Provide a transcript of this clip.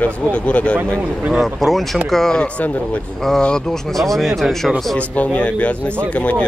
Взвода города Армавира. Пронченко. Александр Владимирович. Должность, извините, еще раз. Исполняя обязанности командира.